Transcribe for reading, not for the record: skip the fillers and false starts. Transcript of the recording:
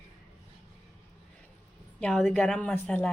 ಯಾವುದು ಗರಂ ಮಸಾಲ.